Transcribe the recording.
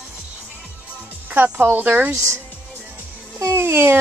Cup holders. Yeah.